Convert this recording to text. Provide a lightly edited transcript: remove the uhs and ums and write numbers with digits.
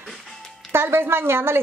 Tal vez mañana les